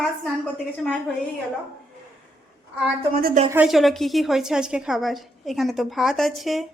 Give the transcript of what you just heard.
মা স্নান করতে গেছে, মায়ের হয়েই গেল। আর তোমাদের দেখাই চলো কি কি হয়েছে আজকে খাবার। এখানে তো ভাত আছে।